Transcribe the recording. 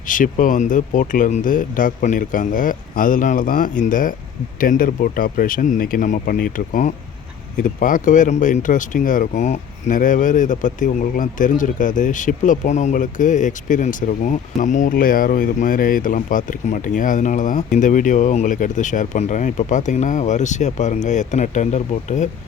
ஷிப்பை வந்து போர்ட்லேருந்து டாக் பண்ணியிருக்காங்க. அதனால தான் இந்த tender boat operation இன்றைக்கி நம்ம பண்ணிகிட்ருக்கோம். இது பார்க்கவே ரொம்ப இன்ட்ரெஸ்டிங்காக இருக்கும். நிறைய பேர் இதை பற்றி உங்களுக்குலாம் தெரிஞ்சிருக்காது. ஷிப்பில் போனவங்களுக்கு எக்ஸ்பீரியன்ஸ் இருக்கும். நம்ம ஊரில் யாரும் இது மாதிரி இதெல்லாம் பார்த்துருக்க மாட்டீங்க. அதனால தான் இந்த வீடியோவை உங்களுக்கு எடுத்து ஷேர் பண்ணுறேன். இப்போ பார்த்தீங்கன்னா வரிசையாக பாருங்கள், எத்தனை டெண்டர் போட்டு.